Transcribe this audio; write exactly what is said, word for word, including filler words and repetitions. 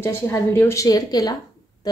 तुमच्याशी हा video share केला.